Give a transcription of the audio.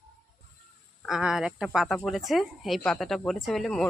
আর একটা পাতা পড়েছে, এই পাতাটা পড়েছে বলে।